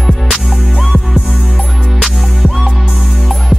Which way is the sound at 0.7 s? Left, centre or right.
Centre.